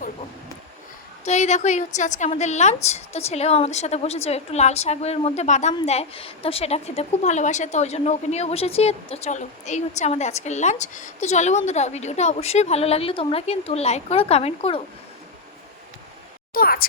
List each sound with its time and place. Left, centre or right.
1.2 s a woman's voice: left
16.6 s speech: left